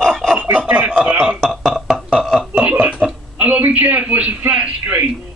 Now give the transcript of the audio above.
Be careful, though. I've got to be careful, it's a flat screen.